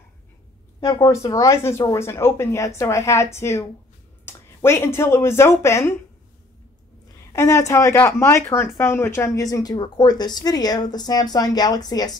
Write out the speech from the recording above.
Now, of course, the Verizon store wasn't open yet, so I had to wait until it was open. And that's how I got my current phone, which I'm using to record this video, the Samsung Galaxy S.